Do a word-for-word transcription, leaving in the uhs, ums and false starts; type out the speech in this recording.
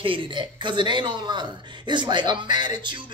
At, because it ain't online. It's like I'm mad at you.